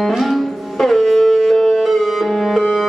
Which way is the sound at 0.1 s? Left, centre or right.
Centre.